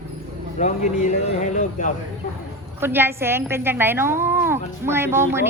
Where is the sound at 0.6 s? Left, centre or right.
Left.